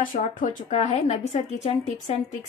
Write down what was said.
Short हो चुका है। Nabisar kitchen tips and tricks.